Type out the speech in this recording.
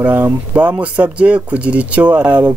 Bamusabye kugira icyo.